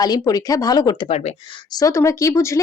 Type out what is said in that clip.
আলিম পরীক্ষায় ভালো করতে পারবে। সো তোমরা কি বুঝলে?